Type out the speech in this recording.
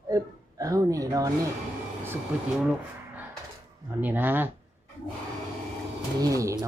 เอานี่นอนนี่ซุปเปอร์จิ๋วลูก นอนนี่นะ นี่น